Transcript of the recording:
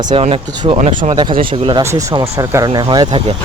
আছে, অনেক কিছু অনেক সময় দেখা যায় সেগুলো রাশির সমস্যার কারণে হয়ে থাকে।